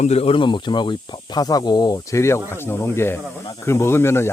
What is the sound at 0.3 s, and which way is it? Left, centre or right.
Speech, left.